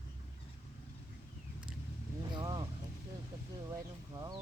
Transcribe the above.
นี่เนาะ เขาซื้อก็ซื้อไว้นำเขา